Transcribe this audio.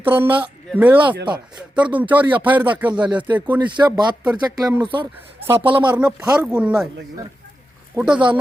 मित्रांना मिळला असता तर तुमच्यावर FIR दाखल झाली असते. 1972च्या क्लेमनुसार सापाला मारणं फार गुन्हा आहे. कुठं जाणार?